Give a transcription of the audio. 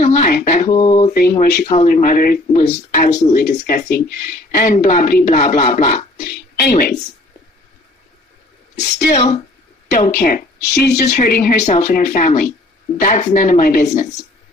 Lie. That whole thing where she called her mother was absolutely disgusting, and blah, blah, blah, blah, blah. Anyways, still don't care. She's just hurting herself and her family. That's none of my business.